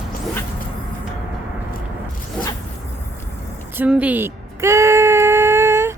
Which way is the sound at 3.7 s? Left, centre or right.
Centre.